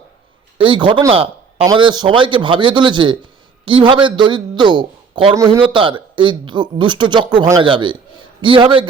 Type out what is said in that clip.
এই ঘটনা আমাদের সবাইকে ভাবিয়ে তুলেছে, কিভাবে দরিদ্র কর্মহীনতার এই দুষ্টচক্র ভাঙা যাবে, কীভাবে।